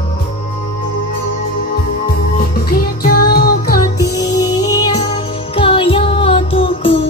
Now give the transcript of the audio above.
Khi trâu có tia có gió tu.